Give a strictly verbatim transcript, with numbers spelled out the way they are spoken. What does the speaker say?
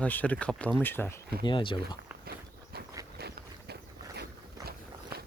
Taşları kaplamışlar. Niye acaba?